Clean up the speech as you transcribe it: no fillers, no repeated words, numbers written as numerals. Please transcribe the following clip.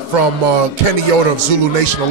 From Kenny Yoda of Zulu Nation.